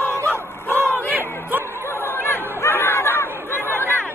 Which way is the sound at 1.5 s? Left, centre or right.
Right.